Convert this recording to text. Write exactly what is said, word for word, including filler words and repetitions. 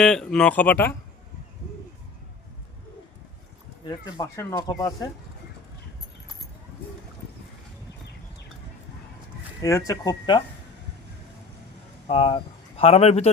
নখপাটা, এই হচ্ছে বাঁশের নখপা আছে, এই হচ্ছে খোপটা। আর ফার্মের ভিতর।